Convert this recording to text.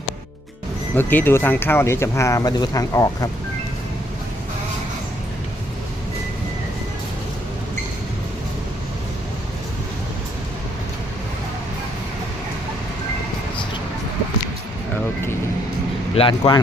เมื่อกี้ดูทางเข้าเดี๋ยวจะพามาดูทางออกครับ โอเค ลานกว้าง